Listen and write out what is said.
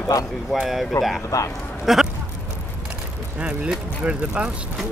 Is way over there. The bus. Now we're looking for the bus.